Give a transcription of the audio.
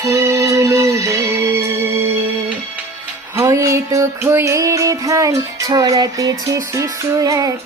শুনিবে। হয়তো খইয়ের ধান ছড়াতেছে শিশু এক।